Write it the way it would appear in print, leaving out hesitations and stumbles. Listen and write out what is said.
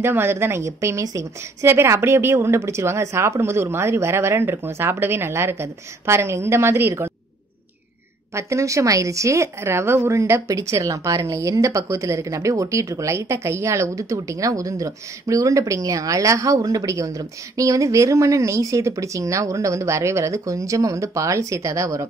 இந்த மாதிரி தான் நான் எப்பயுமே செய்வேன். சில பேர் அப்படியே அப்படியே உருண்டை பிடிச்சிருவாங்க. அது சாப்பிடும்போது ஒரு மாதிரி வர வரன்னு இருக்கும், சாப்பிடவே நல்லா இருக்காது. பாருங்களேன், இந்த மாதிரி இருக்கும். 10 நிமிஷம் ஆயிருச்சு. ரவை உருண்டை பிடிச்சிடலாம். பாருங்களேன் எந்த பக்குவத்தில் இருக்குன்னு அப்படியே ஒட்டிட்டு இருக்கும். லைட்டாக கையால் உதுத்து விட்டிங்கன்னா உதிர்ந்துரும். இப்படி உருண்டை பிடிங்களேன், அழகாக உருண்டை பிடிக்க வந்துடும். நீங்கள் வந்து வெறுமனே நெய் சேர்த்து பிடிச்சிங்கன்னா உருண்டை வந்து வரவே வராது. கொஞ்சமாக வந்து பால் சேர்த்தாதான் வரும்.